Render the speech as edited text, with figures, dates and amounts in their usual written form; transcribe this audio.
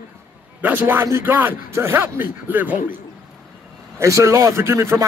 That's why I need God to help me live holy. And say, Lord, forgive me for my